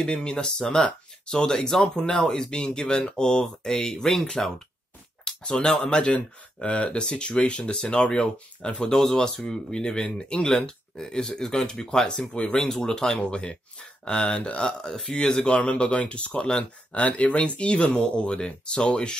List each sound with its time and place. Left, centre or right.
0.2 s speech: left
5.2 s a sound: left
5.8 s speech: left
6.1 s speech: left
10.5 s speech: centre; by 16.3 s left
16.3 s speech: left
16.9 s speech: left